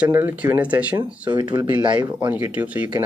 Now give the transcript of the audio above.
General Q&A session, so it will be live on YouTube, so you can